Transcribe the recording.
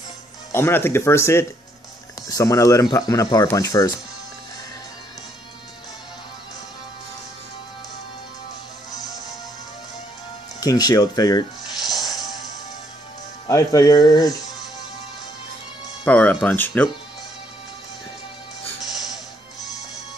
I'm gonna take the first hit, so I'm gonna let him. I'm gonna power punch first. King Shield, figured. I figured. Power up punch. Nope.